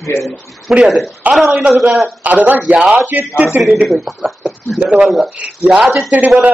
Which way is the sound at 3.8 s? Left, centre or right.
Centre.